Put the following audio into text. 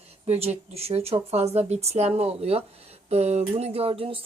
böcek düşüyor. Çok fazla bitlenme oluyor. Bunu gördüğünüz